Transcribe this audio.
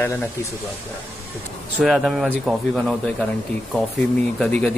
नक्की सुरुवात करा. सो आता मी माझी कॉफी बनवतोय, कारण की कॉफी मी कधी कधी.